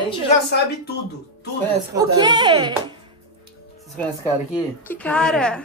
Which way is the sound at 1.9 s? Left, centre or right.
Centre.